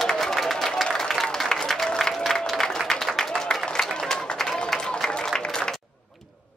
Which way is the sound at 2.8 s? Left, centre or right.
Right.